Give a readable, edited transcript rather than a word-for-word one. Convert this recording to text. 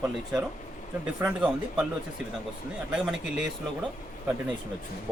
పళ్ళు ఇచ్చారు. సో డిఫరెంట్గా ఉంది. పళ్ళు వచ్చేసి ఈ విధంగా వస్తుంది. అట్లాగే మనకి లేస్లో కూడా కంటిన్యూషన్ వచ్చింది.